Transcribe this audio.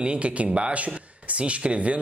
Link aqui embaixo, se inscrever.